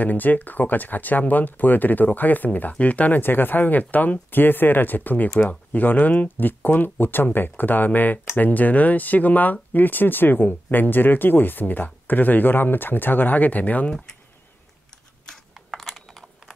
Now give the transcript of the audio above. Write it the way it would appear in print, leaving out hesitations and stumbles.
되는지 그것까지 같이 한번 보여드리도록 하겠습니다. 일단은 제가 사용했던 DSLR 제품이고요. 이거는 니콘 5100, 그 다음에 렌즈는 시그마 1770 렌즈를 끼고 있습니다. 그래서 이걸 한번 장착을 하게 되면